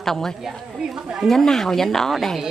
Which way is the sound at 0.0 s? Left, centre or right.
Centre.